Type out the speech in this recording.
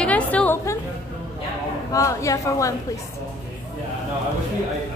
You guys still open? Yeah, for one, please.